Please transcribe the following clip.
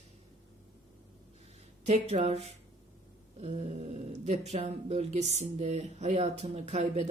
Tekrar deprem bölgesinde hayatını kaybeden.